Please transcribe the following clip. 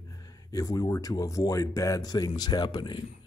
if we were to avoid bad things happening.